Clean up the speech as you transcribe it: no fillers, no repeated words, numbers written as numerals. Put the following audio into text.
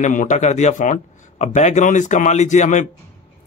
मोटा कर दिया फॉन्ट। अब बैकग्राउंड इसका मान लीजिए हमें।